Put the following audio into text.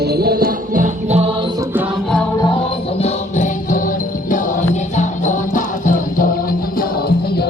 นะมองสงครามเราร้องทำนองเพลงโทนยอดเนี่ยเจ้าโทนบ้าโทนโทนทั้งโยกทั้งโย